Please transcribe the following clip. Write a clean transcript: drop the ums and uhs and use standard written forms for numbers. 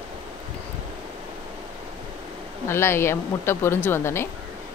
நல்லா முட்டை பொரிஞ்சு வந்தோடனே.